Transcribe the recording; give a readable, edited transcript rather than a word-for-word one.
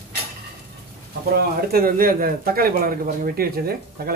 அப்புறம் அடுத்தது வந்து அந்த தக்காளி பழம் இருக்குது பாருங்கள், வெட்டி வச்சது தக்காளி.